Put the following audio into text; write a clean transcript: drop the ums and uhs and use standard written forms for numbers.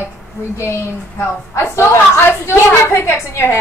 Regain health. I still have Keep your pickaxe in your hand.